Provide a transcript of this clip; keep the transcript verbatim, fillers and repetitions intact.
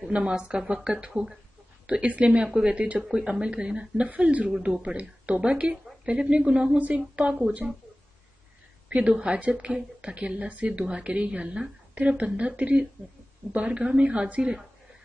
नमाज का वक्त हो। तो इसलिए मैं आपको कहती हूँ, जब कोई अमल करे ना, नफल जरूर दो पढ़े, तौबा के पहले अपने गुनाहों से पाक हो जाए, फिर दो हाजत के, ताकि अल्लाह से दुआ करे, या अल्लाह तेरा बंदा तेरी बारगाह में हाजिर है।